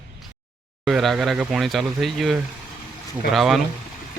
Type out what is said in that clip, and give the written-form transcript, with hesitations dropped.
રાગે રાગે પાણી ચાલુ થઈ ગયું છે ઉભરાવાનું.